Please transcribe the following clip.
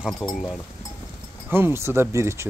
Toğulları. Hamısı da 1-2.